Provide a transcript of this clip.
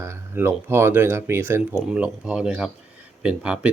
หลวงพ่อด้วยนะครับ มีเส้นผมหลวงพ่อด้วยครับ เป็นพระปิด